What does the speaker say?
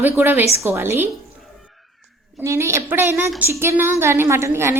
అవి కూడా వేసుకోవాలి. నేను ఎప్పుడైనా చికెన్ కానీ మటన్ కానీ.